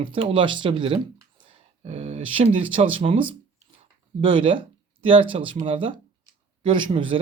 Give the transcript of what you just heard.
Ulaştırabilirim. Şimdilik çalışmamız böyle. Diğer çalışmalarda görüşmek üzere.